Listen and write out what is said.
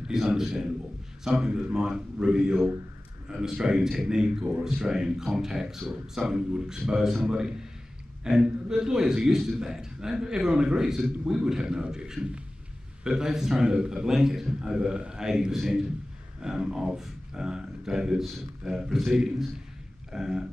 Is understandable. Something that might reveal an Australian technique or Australian contacts or something that would expose somebody. And the lawyers are used to that. Everyone agrees that we would have no objection. But they've thrown a blanket over 80% of David's proceedings.